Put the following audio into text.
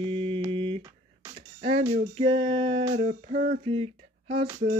And you'll get a perfect husband.